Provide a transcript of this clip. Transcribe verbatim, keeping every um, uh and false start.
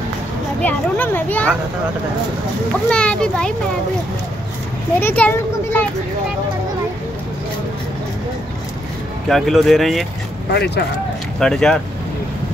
मैं भी आ रहा हूँ ना, मैं भी आ रहा हूँ। मैं भी भाई, मैं भी। मेरे चैनल को भी लाइक सब्सक्राइब कर दो भाई। क्या किलो दे रहे हैं ये? साढ़े चार। साढ़े चार।